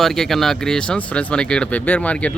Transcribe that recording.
RK కన్నా creations. Friends, మనకి ఇక్కడ పెబ్బేర్ మార్కెట్లో.